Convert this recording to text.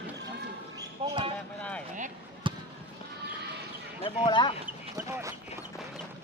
แรกไม่ได้ เลโบแล้ว